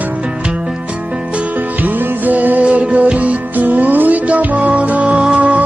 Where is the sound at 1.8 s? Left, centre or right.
Right.